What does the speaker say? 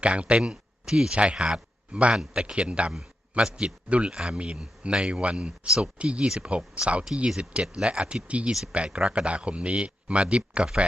กางเต็นท์ที่ชายหาดบ้านตะเคียนดำ มัสยิดดุลอามีน ในวันศุกร์ที่ 26 เสาร์ที่ 27 และอาทิตย์ที่ 28 กรกฎาคมนี้ มาดริปกาแฟ